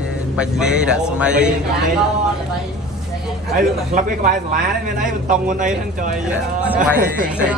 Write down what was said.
បាច់លាយដាក់ស្មៃ ហើយក្លឹបគេក្បែរសាលានេះមានអីបន្តមុនអីហ្នឹងចុយ ស្មៃ។